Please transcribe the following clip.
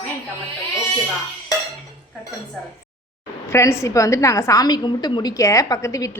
Comment பண்ணுங்க, ஓகேவா? Cut பண்ணு சார். ஃப்ரெண்ட்ஸ், இப்போ வந்துட்டு நாங்கள் சாமி கும்பிட்டு முடிக்க பக்கத்து வீட்டில்.